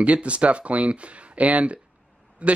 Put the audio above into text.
Get the stuff clean. And the